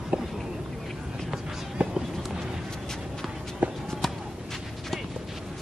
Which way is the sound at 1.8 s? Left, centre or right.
Right.